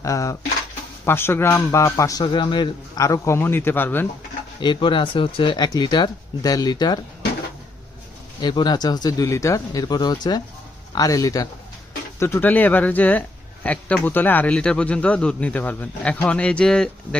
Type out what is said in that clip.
500 গ্রাম বা 500 গ্রামের আরও কমও নিতে পারবেন। এরপরে আছে হচ্ছে 1 লিটার, 1.5 লিটার, এরপরে আছে হচ্ছে 2 লিটার, এরপরে হচ্ছে 2.5 লিটার। তো টোটালি এভারেজে একটা বোতলে 2.5 লিটার পর্যন্ত দুধ নিতে পারবেন। এখন এই যে।